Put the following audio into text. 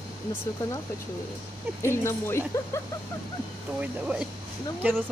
На свой канал хочу или на мой? Твой давай. На мой.